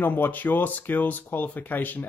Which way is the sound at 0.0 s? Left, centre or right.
Left.